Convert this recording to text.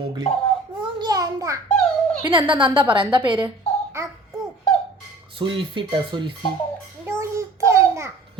പിന്നെ എന്താ നന്ദ പറ, എന്താ പേര്? സുൽഫി ട്ടാ, സുൽഫി.